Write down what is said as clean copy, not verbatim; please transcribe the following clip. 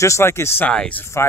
Just like his size, 5